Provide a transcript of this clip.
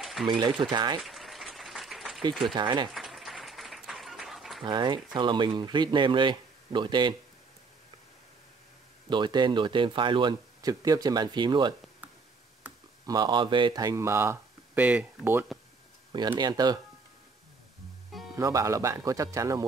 Mình lấy chuột trái, kích chuột trái này. Đấy, xong là mình rename đây, đổi tên. Đổi tên file luôn, trực tiếp trên bàn phím luôn. MOV thành MP4. Mình ấn Enter. Nó bảo là bạn có chắc chắn là muốn.